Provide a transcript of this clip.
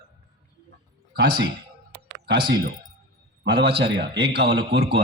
కాశీలో మాధవాచార్య ఏం కావాలో కోరుకో.